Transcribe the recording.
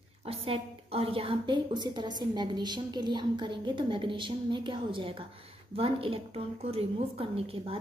और यहाँ पे उसी तरह से मैग्नीशियम के लिए हम करेंगे तो मैग्नीशियम में क्या हो जाएगा, 1 इलेक्ट्रॉन को रिमूव करने के बाद।